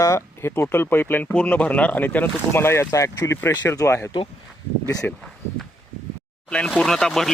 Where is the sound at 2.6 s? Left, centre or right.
Left.